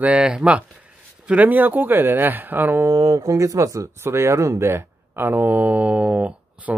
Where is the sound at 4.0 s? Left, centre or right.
Right.